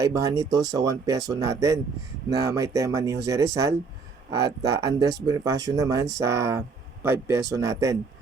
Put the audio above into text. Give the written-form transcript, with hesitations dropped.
Kaibahan nito sa 1 peso natin na may tema ni Jose Rizal at Andres Bonifacio naman sa 5 peso natin.